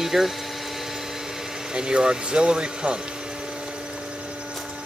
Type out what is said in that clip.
Heater and your auxiliary pump.